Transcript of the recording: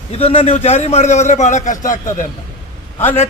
ಇದನ್ನ ನೀವು ಜಾರಿ ಮಾಡದೆ ಹೋದ್ರೆ ಬಹಳ ಕಷ್ಟ ಆಗ್ತದೆ ಅಂತ. ಆ.